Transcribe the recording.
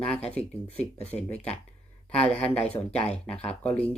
Classic ถึง 10%ด้วยกัน ถ้าท่านใดสนใจนะครับ ก็ลิงก์